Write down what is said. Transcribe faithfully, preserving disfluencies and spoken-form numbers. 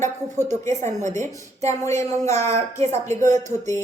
खूप होतो केसांमध्ये, त्यामुळे मग केस आपले गळत होते.